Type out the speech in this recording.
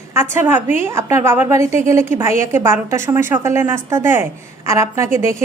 আচ্ছা ভাবি, আপনার বাবার বাড়িতে গেলে কি ভাইয়াকে 12টার সময় সকালে নাস্তা দেয়? আর আপনাকে দেখে